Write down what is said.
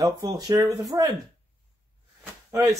Helpful, share it with a friend. All right.